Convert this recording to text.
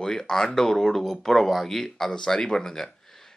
போய் ஆண்டவரோடு ஒப்புரவாகி அதை சரி பண்ணுங்க.